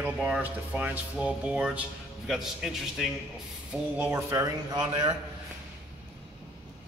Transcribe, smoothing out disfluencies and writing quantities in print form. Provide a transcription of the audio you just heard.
Handlebars, Defiance floorboards. We've got this interesting full lower fairing on there.